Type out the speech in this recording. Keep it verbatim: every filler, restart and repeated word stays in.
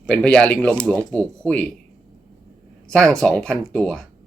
เป็นพญาลิงลมหลวงปู่คุ้ย สร้าง สองพัน ตัว